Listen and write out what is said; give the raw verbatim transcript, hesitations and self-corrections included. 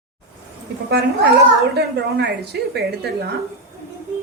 இப்போ பாருங்கள், நல்லா கோல்டன் ப்ரௌன் ஆயிடுச்சு. இப்போ எடுத்துடலாம்.